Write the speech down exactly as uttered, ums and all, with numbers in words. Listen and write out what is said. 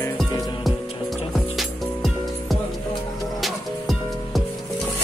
Tidak ada cacat.